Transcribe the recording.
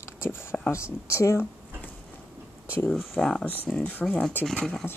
2002, 2003, 2000.